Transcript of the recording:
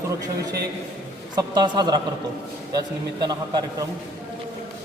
सुरक्षाविषयक सप्ताह साजरा करतो. त्याच निमित्तानं हा कार्यक्रम.